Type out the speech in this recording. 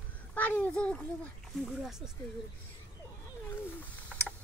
পানি জোরে ঘুরে ঘুরে আস্তে আস্তে ঘুরে।